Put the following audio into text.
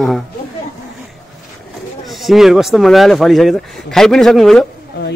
सिमीहरू कस्तो मजाले फलिसकेको छ, खाइ पनि सक्नुभयो।